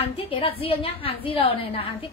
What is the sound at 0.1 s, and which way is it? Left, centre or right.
A woman's voice, left.